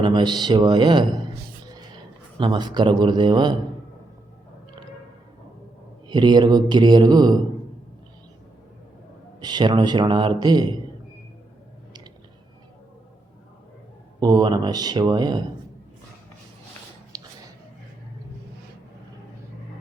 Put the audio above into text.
ನಮಃ ಶಿವಾಯ. ನಮಸ್ಕಾರ ಗುರುದೇವ. ಹಿರಿಯರಿಗೂ ಕಿರಿಯರಿಗೂ ಶರಣು ಶರಣಾರ್ಥಿ. ಓ ನಮಃ ಶಿವಾಯ.